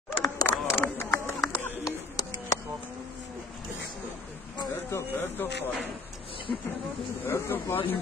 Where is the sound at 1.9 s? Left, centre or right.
Left.